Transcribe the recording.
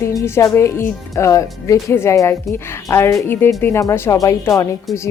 দিন হিসাবে ঈদ রেখে যায় আর কি। আর ঈদের দিন আমরা সবাই তো অনেক খুশি।